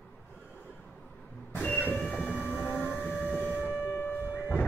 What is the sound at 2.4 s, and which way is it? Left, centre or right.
Train, left.